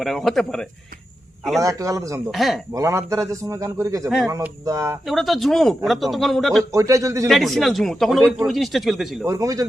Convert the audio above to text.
হতে পারে। আলাদা একটা আলাদা ছন্দ। হ্যাঁ। ভোলানাথ দ্বারা যে সময় গান করে গেছে, ভোলানাথ দা, ওরা তো ঝুমুর, ওরা তো তখন ওটা ওইটাই চলতেছিল, ট্র্যাডিশনাল ঝুমুর, তখন ওই জিনিসটা চলতেছিল, ওরকমই।